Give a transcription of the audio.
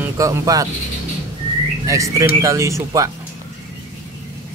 Keempat, ekstrim kali supak.